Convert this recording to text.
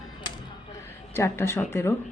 4টা 17।